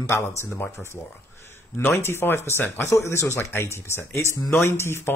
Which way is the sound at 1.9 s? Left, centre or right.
Left.